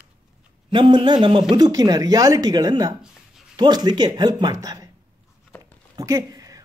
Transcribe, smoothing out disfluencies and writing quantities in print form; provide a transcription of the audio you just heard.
ನಮ್ಮನ್ನು ನಮ್ಮ ಬದುಕಿನ ರಿಯಾಲಿಟಿಗಳನ್ನು ತೋರಿಸಲಿಕ್ಕೆ ಹೆಲ್ಪ್ ಮಾಡ್ತವೆ. ಓಕೆ.